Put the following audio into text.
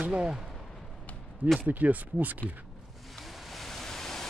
Есть такие спуски.